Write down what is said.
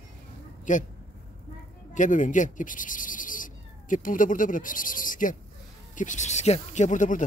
Gel. Gel bebeğim gel. Gel pis, pis, pis, pis. Gel burada burada burada. Pis, pis, pis, gel. Gel pis, pis, pis, gel. Gel burada burada.